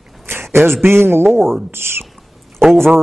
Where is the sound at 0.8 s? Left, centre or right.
Right.